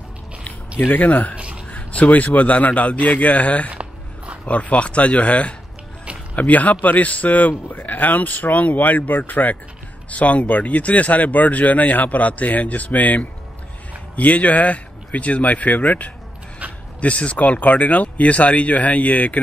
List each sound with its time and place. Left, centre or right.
0.7 s speech: left
1.0 s speech: left
1.3 s a sound: right
1.7 s speech: left